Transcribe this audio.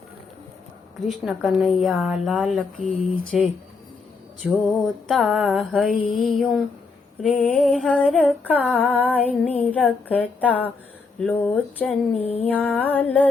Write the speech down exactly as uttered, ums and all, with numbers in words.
કૃષ્ણ કનૈયા લાલ કી જય. જોતા હૈયું રે હરખાય, નિરખતા લોચનિયાલ.